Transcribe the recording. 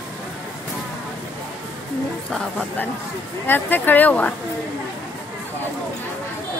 منہ صاف آندا نہیں۔ ایتھے کھڑے ہو باہر۔